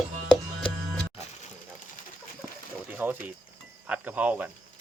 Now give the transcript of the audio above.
ครับนี่ครับ ตัวที่เขาสิ ผัดกะเพรากัน